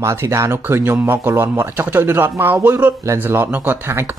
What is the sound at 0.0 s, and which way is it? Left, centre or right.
Speech, right.